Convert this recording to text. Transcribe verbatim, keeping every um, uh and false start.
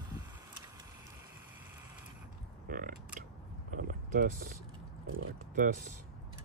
All right, unlock this, unlock this.